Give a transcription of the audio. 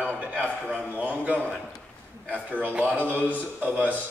After I'm long gone, after a lot of those of us